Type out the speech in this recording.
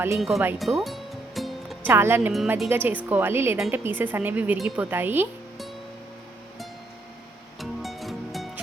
ఇంకోవైపు చాలా నెమ్మదిగా చేసుకోవాలి, లేదంటే పీసెస్ అనేవి విరిగిపోతాయి.